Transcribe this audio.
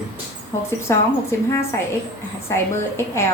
62 65 ใส่ X ใส่เบอร์ XL.